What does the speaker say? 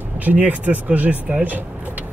Czy nie chce skorzystać.